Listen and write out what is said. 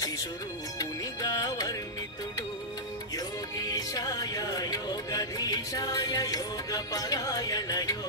శిశురూపునిగా వర్ణితుడు. యోగీశాయ యోగధీశాయ యోగపరాయణ.